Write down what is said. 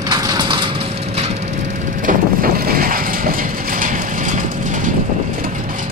(no speech)